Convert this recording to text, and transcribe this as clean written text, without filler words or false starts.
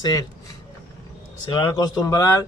Se van a acostumbrar.